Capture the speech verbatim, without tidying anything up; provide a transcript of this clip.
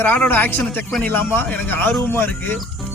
ராடோட ஆக்ஷனை check பண்ணிடலாமா? எனக்கு ஆர்வமாக இருக்குது.